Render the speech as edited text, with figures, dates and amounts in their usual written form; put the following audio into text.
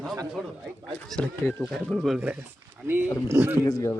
तू काय बडबड करायस? आणि.